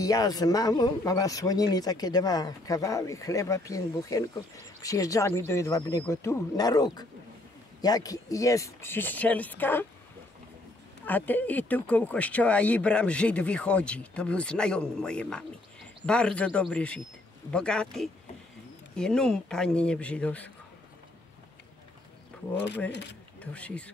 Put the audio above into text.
Ja z mamą, mama słoniny takie dwa kawały, chleba, pięć buchenków, przyjeżdżamy do Jedwabnego tu, na róg. Jak jest Przystrzelska, i tu koło kościoła Ibram Żyd wychodzi. To był znajomy mojej mamy. Bardzo dobry Żyd, bogaty i num pani Niebrzydowską. Połowę to wszystko.